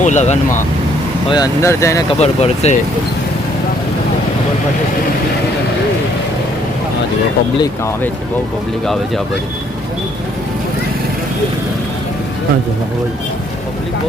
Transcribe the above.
લગનમાં. હવે અંદર જઈને ખબર પડશે, ખબર પડશે શું નથી, શું નથી. હા, જુઓ, પબ્લિક આવે છે, બહુ પબ્લિક આવે છે આ બાજુ. હા, જુઓ, પબ્લિક.